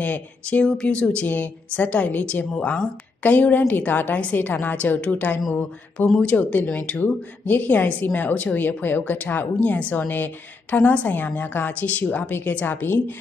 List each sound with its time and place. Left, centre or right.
0.0 s a woman's voice: left